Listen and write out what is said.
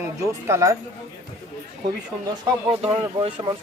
জোস কালার, খুবই সুন্দর, সব ধরনের বয়সের মানুষ।